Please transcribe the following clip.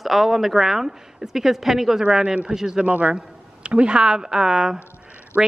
All on the ground. It's because Penny goes around and pushes them over. We have